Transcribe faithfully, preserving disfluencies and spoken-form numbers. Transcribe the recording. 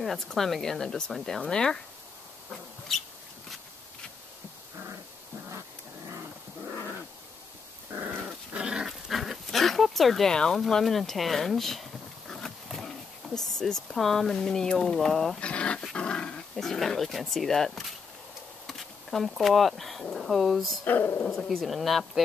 That's Clem again that just went down there. Two pups are down, Lemon and Tange. This is Palm and Minneola. I guess you can't really can't see that. Kumquat, the hose. Looks like he's gonna nap there.